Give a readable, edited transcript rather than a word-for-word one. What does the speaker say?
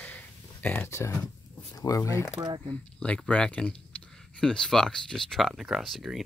At where are we at? Lake Bracken. Lake Bracken. And this fox just trotting across the green.